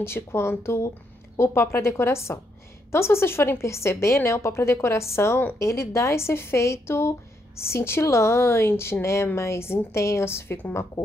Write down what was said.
Quanto o pó para decoração. Então, se vocês forem perceber, né, o pó para decoração, ele dá esse efeito cintilante, né, mais intenso, fica uma cor.